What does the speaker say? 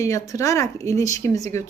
Yatırarak ilişkimizi götürüyoruz.